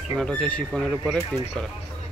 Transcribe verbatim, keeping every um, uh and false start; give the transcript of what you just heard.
ওনাটা হচ্ছে শিফনের উপরে প্রিন্ট করা।